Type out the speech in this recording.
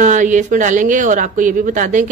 ये इसमें डालेंगे। और आपको ये भी बता दें कि